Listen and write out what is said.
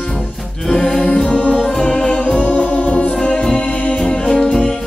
Denn nur veur ós de liebe.